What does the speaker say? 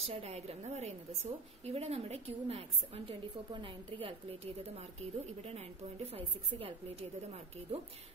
Diagram എന്ന് പറയുന്നത്. So ഇവിടെ നമ്മുടെ Q max 124.93 calculate ചെയ്തത് മാർക്ക് ചെയ്തു. ഇവിടെ 9.56 കാൽക്കുലേറ്റ് ചെയ്തത് മാർക്ക് ചെയ്തു.